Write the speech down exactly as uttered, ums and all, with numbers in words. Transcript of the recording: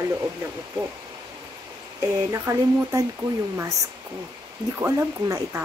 Loob ng upo. Eh, nakalimutan ko yung mask ko. Hindi ko alam kung naitapon.